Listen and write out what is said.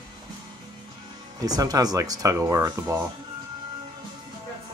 He sometimes likes tug of war with the ball.